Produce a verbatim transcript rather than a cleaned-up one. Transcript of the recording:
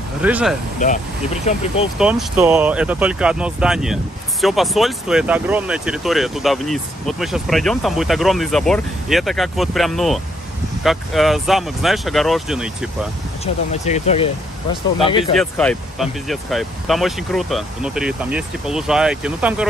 Рыжая? Да. И причем прикол в том, что это только одно здание. Все посольство — это огромная территория туда вниз. Вот мы сейчас пройдем, там будет огромный забор, и это как вот прям, ну, как э, замок, знаешь, огороженный, типа. А что там на территории? Просто Америка? Там Пиздец хайп, там пиздец хайп. Там очень круто внутри, там есть типа лужайки, ну там, короче,